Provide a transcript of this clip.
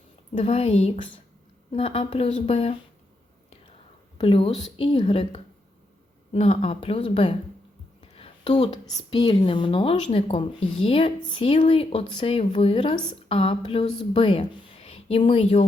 2х на а плюс b плюс y на а плюс b. Тут спільним множником є цілий оцей вираз а плюс b. І ми його